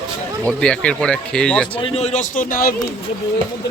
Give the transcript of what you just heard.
মধ্যে একের পর এক খেয়েই যাচ্ছে। ওই রস তো না।